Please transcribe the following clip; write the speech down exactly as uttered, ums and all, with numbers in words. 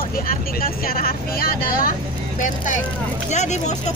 Diartikan secara harfiah adalah benteng. Jadi Moskow.